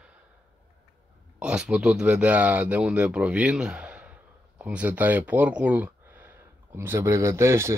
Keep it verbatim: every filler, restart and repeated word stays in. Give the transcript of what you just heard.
Ați putut vedea de unde provin, cum se taie porcul, cum se pregătește.